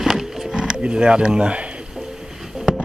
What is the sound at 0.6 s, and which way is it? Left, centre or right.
Speech, right.